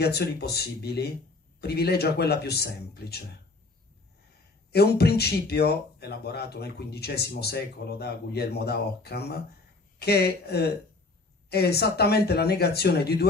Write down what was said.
Spiegazioni possibili, privilegia quella più semplice. È un principio elaborato nel XV secolo da Guglielmo da Occam che è esattamente la negazione di due